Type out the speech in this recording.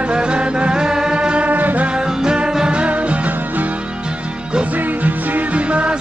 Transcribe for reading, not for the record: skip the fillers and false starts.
Na, na, na, na, na, na. Così si rimase.